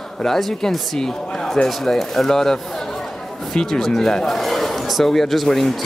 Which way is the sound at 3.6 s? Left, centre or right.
Centre.